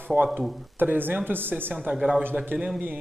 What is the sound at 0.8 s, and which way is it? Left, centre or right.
Speech, right.